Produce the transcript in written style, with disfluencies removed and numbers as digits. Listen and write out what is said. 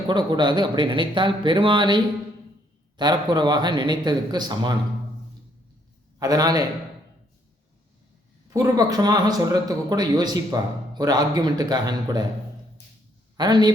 கூட கூடாது. அப்படி நினைத்தால் பெருமாளை தரக்குறைவாக நினைத்ததுக்கு சமானம். அதனாலே பூர்வபக்ஷமாக சொல்கிறதுக்கு கூட யோசிப்பா, ஒரு ஆர்கியூமெண்ட்டுக்காகன்னு கூட. அதனால் நீ